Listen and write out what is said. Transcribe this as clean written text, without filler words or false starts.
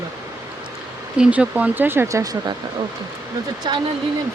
350 আর 400 টাকা। ওকে। এটা হচ্ছে চায়না লিনেন।